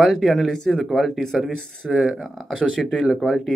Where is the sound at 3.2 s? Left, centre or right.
Centre.